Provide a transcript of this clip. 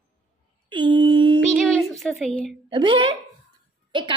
पीले वाले सबसे सही है। अबे। एक।